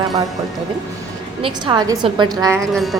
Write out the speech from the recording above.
ಮಾಡ್ಕೊಳ್ತಾ ಇದ್ದೀನಿ. ನೆಕ್ಸ್ಟ್ ಹಾಗೆ ಸ್ವಲ್ಪ ಟ್ರಯಾಂಗಲ್ ಥರ.